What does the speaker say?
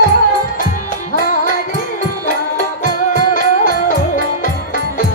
Hare Ram.